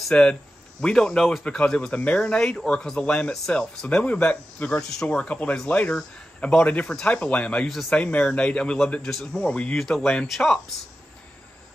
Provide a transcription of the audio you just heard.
Said, we don't know if it's because it was the marinade or because the lamb itself. So then we went back to the grocery store a couple days later and bought a different type of lamb. I used the same marinade and we loved it just as more. We used the lamb chops.